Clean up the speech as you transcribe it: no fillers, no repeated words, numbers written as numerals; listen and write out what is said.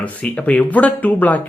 C. അപ്പൊ എവിടെ to black?